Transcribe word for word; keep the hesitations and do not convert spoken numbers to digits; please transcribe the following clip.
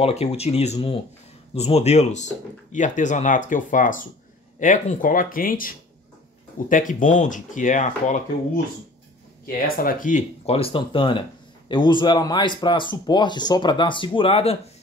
Cola que eu utilizo no, nos modelos e artesanato que eu faço é com cola quente. O Tekbond, que é a cola que eu uso, que é essa daqui, cola instantânea. Eu uso ela mais para suporte, só para dar uma segurada.